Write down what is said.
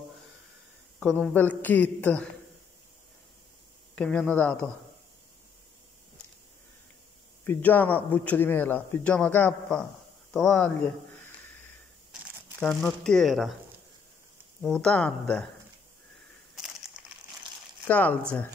Con un bel kit che mi hanno dato. Pigiama buccia di mela, pigiama K, tovaglie, canottiera, mutande, calze.